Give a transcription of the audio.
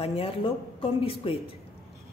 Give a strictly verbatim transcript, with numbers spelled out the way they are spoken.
Bañarlo con biscuit.